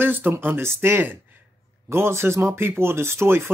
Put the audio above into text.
Wisdom, understand. God says my people are destroyed for